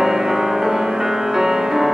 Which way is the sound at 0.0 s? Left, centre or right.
Centre.